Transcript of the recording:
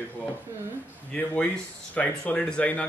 देखो आप, ये वही स्ट्राइप्स वाले डिजाइन आ।